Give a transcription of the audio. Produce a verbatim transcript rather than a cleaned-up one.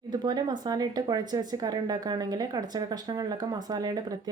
ഇതുപോലെ മസാല ഇട്ട് കുഴച്ച് വെച്ച് കറി ഉണ്ടാക്കുകയാണെങ്കിൽ കടച്ചക്ക കഷ്ണങ്ങളിലൊക്കെ മസാലയുടെ പ്രത്യേക